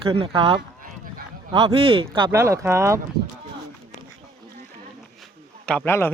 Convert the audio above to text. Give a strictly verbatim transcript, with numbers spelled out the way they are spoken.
ขึ้นนะครับ อ๋อพี่กลับแล้วเหรอครับ กลับแล้วเหรอ?